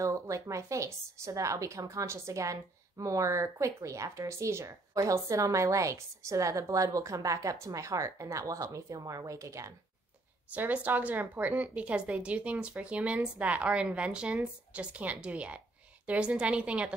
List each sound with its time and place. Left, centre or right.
0.0 s a woman's voice: right
10.5 s speech: centre